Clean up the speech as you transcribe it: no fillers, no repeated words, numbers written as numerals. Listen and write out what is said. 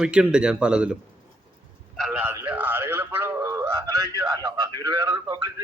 ശ്രമിക്കുന്നുണ്ട് ഞാൻ പലതിലും. അല്ല, അതില് ആളുകൾ എപ്പോഴും ആലോചിക്കുക, അല്ല, അതൊരു വേറൊരു പബ്ലിസിറ്റി.